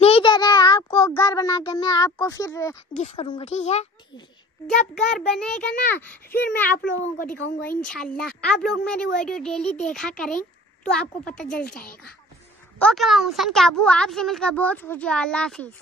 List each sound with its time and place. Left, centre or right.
0.0 s a child's voice: centre
4.6 s speech: centre
7.0 s a child's voice: left
7.6 s speech: centre